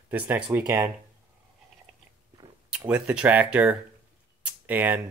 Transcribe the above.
this next weekend with the tractor and